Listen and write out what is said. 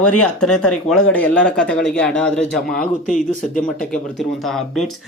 ಜನವರಿ 10ನೇ ತಾರೀಕು ಒಳಗಡೆ ಎಲ್ಲರ ಖಾತೆಗಳಿಗೆ ಹಣ ಆದರೆ ಜಮಾ ಆಗುತ್ತೆ. ಇದು ಸದ್ಯ ಮಟ್ಟಕ್ಕೆ ಬರ್ತಿರುವಂತಹ ಅಪ್ಡೇಟ್ಸ್.